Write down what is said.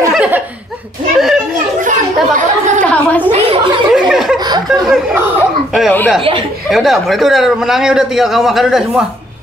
Lah, Papa kok ketawa sih? Ya udah. Ya udah, berarti udah menangnya, udah tinggal kamu makan udah semua.